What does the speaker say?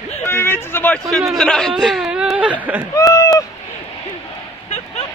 Invece sono morto 100.